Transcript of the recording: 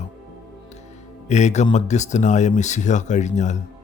ഏക മധ്യസ്ഥനായ മിശിഹ കഴിഞ്ഞാൽ.